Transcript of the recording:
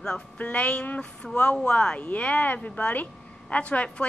The flamethrower. Yeah, everybody. That's right,